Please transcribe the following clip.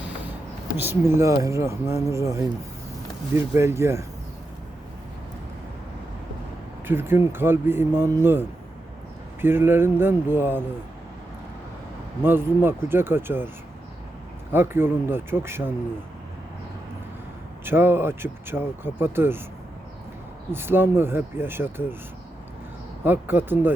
Bismillahirrahmanirrahim. Bir belge. Türk'ün kalbi imanlı, pirlerinden dualı, mazluma kucak açar, hak yolunda çok şanlı. Çağ açıp çağ kapatır, İslam'ı hep yaşatır, hak katında.